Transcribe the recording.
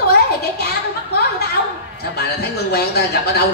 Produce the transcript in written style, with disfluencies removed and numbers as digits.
Tôi ế thì kệ cha tôi mắc mới gì đó ông. Sao bà lại thấy quen quen ta, gặp ở đâu?